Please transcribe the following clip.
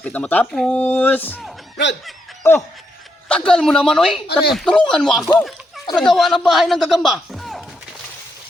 Kita matapos. Brad! Oh, tagal mo naman, oy. Ano Dapat tulungan mo ako. Sa gawa ng bahay ng gagamba.